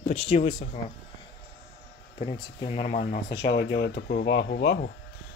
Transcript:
Почти высохло. В принципе, нормально. Он сначала делает такую влагу-влагу.